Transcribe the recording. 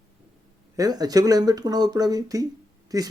ఏ చెవులు ఏం పెట్టుకున్నావు ఇప్పుడు? అవి తీసి.